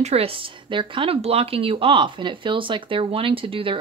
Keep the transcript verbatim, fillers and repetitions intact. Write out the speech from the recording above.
Interest, they're kind of blocking you off, and it feels like they're wanting to do their